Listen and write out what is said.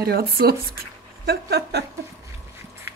От соски.